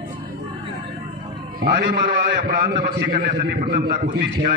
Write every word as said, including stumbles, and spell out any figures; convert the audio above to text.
आदिमानवाला आपला अन्न भक्ष्य करण्यासाठी प्रथमतः कुस्तीच खेळा.